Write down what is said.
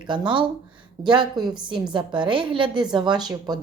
Канал. Дякую всім за перегляди, за ваші вподобайки.